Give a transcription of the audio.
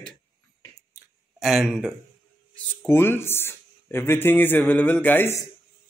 And schools, everything is available, guys.